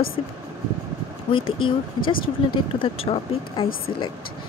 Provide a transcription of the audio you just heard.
Gossip with you just related to the topic I select.